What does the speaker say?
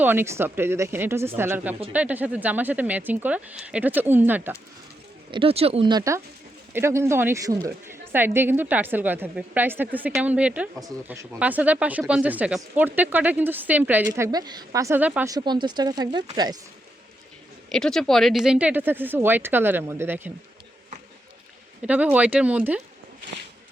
অনেক সফট। এই যে দেখেন, এটা হচ্ছে স্যালার কাপড়টা, এটার সাথে জামার সাথে ম্যাচিং করা। এটা হচ্ছে উন্নাটা, এটা হচ্ছে উন্নাটা, এটাও কিন্তু অনেক সুন্দর। সাইড দিয়ে কিন্তু টার্সেল করা থাকবে। প্রাইস থাকতেছে কেমন ভাই এটা? 5550 টাকা। প্রত্যেক কটা কিন্তু সেম প্রাইসই থাকবে, 5550 টাকা থাকবে প্রাইস। এটা হচ্ছে পরের ডিজাইনটা, এটা থাকতেছে হোয়াইট কালারের মধ্যে। দেখেন, এটা হবে হোয়াইটের মধ্যে।